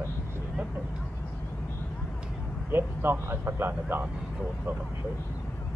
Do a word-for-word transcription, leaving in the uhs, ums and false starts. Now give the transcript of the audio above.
Perfekt. Jetzt noch ein paar kleine Daten zu unserem Schiff.